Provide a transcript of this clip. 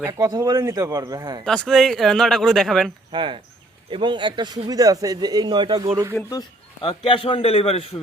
কথা বলে নিতে পারবে, হ্যাঁ। তো আজকে এই 9টা গরু দেখাবেন। হ্যাঁ, এবং একটা সুবিধা আছে যে এই 9টা গরু কিন্তু ক্যাশ অন ডেলিভারির সুবিধা।